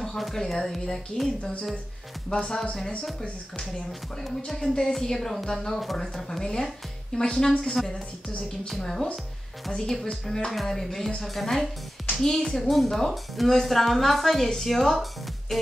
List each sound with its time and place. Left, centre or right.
0.2 s a woman's voice: centre
2.4 s speech: centre
4.9 s speech: centre
5.8 s a woman's voice: centre
6.4 s speech: centre
10.5 s a woman's voice: centre
15.5 s music: centre